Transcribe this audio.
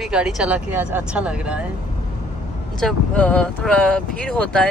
गाड़ी चला के आज अच्छा लग रहा है। जब थोड़ा भीड़ होता है।